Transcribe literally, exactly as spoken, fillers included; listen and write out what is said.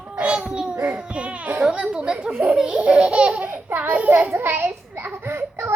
너는 도대체 뭐니? 다 했어. 또.